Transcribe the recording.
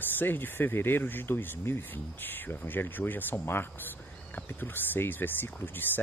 6 de fevereiro de 2020. O evangelho de hoje é São Marcos, capítulo 6, versículos de 7.